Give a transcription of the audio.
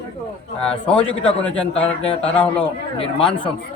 সহযোগিতা করেছেন তারা হলো নির্মাণ সংস্থা।